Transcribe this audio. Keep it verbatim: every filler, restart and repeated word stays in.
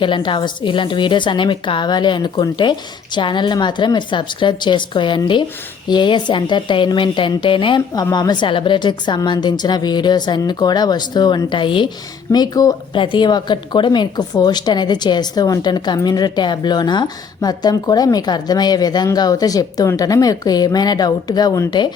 ఇలాంటి అవస ఇలాంటి వీడియోస్ అనేవి మీకు కావాలి అనుకుంటే ఛానల్ని మాత్రం మీరు సబ్స్క్రైబ్ చేసుకోండి. ఏఎస్ ఎంటర్టైన్మెంట్ అంటేనే మామూలు సెలబ్రిటీకి సంబంధించిన వీడియోస్ అన్నీ కూడా వస్తూ ఉంటాయి. మీకు ప్రతి ఒక్కటి కూడా మీకు పోస్ట్ అనేది చేస్తూ ఉంటాను. కమ్యూనిటీ ట్యాబ్లోన మొత్తం కూడా మీకు అర్థమయ్యే విధంగా అయితే చెప్తూ ఉంటాను. మీకు ఏమైనా డౌట్గా ఉంటే.